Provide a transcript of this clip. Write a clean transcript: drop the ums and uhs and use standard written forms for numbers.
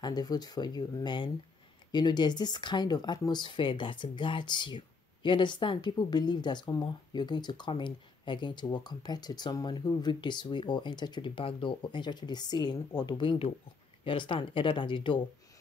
And they vote for you, man. You know, there's this kind of atmosphere that guides you. You understand? People believe that, Omo, you're going to come in, you're going to work compared to someone who rigged this way or enter through the back door or enter through the ceiling or the window. You understand? Other than the door.